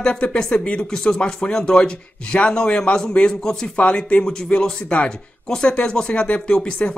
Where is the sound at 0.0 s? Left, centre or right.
Centre.